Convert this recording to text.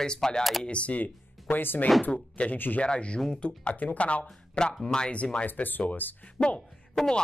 Espalhar aí esse conhecimento que a gente gera junto aqui no canal para mais e mais pessoas. Bom, vamos lá.